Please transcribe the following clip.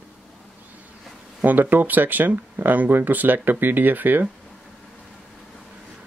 On the top section, I'm going to select a PDF here.